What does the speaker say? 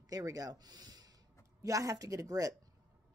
There we go. Y'all have to get a grip.